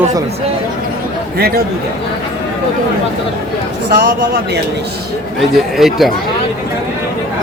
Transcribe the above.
হ্যাঁ, এটাও দুইটা। চাওয়া বাবা 42। এই যে এইটা।